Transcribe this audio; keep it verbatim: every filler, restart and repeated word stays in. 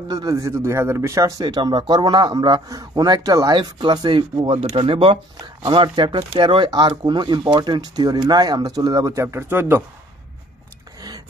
যেহেতু দুই হাজার বিশে আসছে, এটা আমরা করবো না, আমরা কোনো একটা লাইভ ক্লাসে এই উপপাদ্যটা নেব। আমার চ্যাপ্টার তেরোয় আর কোনো ইম্পর্টেন্ট থিওরি নাই, আমরা চলে যাব চ্যাপ্টার চোদ্দ।